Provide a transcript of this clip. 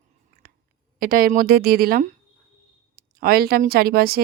এটা এর মধ্যে দিয়ে দিলাম। অয়েলটা আমি চারিপাশে।